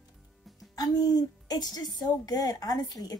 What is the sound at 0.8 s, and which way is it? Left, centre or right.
A woman's voice, left.